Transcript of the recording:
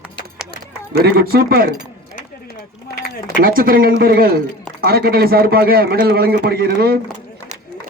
Very good, super. நட்சத்திர நண்பர்கள் அறக்கட்டளை சார்பாக மெடல் வழங்கப்படுகிறது.